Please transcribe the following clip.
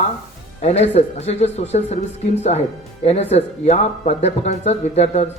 NSS असे जे social service schemes आहेत, NSS या प्राध्यापकांचाच विद्यार्थ्यांसोबत.